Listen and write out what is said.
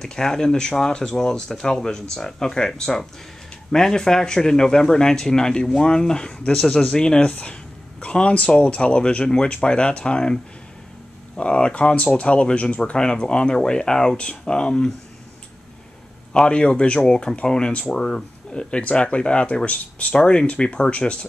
The cat in the shot as well as the television set. Okay, so manufactured in November 1991, this is a Zenith console television, which by that time console televisions were kind of on their way out. Audio-visual components were exactly that. They were starting to be purchased.